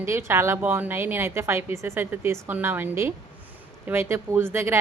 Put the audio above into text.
చాలా బాగున్నాయి. నేనైతే 5 పీసెస్ అయితే తీసుకున్నామండి. ఇవైతే పూజ దగ్గర.